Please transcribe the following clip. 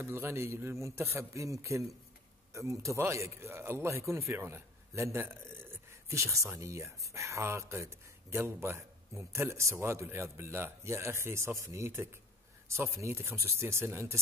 عبد الغني للمنتخب يمكن متضايق، الله يكون في عونه، لأن في شخصانية، حاقد، قلبه ممتلئ سواد والعياذ بالله. يا أخي صف نيتك، صف نيتك، 65 سنة أنت.